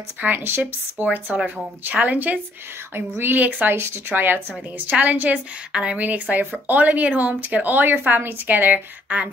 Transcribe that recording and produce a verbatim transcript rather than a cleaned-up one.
Partnership Sports All at Home challenges. I'm really excited to try out some of these challenges, and I'm really excited for all of you at home to get all your family together and